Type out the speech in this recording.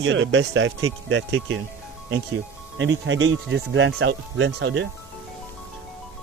You're the best I've taken. Thank you. Maybe can I get you to just glance out there?